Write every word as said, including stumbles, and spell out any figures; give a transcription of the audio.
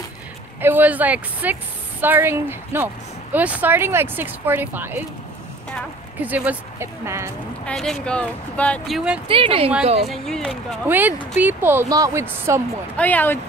It was like six starting, no, it was starting like six forty-five. Yeah. Because it was Ip Man. I didn't go, but you went with someone Didn't go. And then you didn't go. With people, not with someone. Oh yeah, with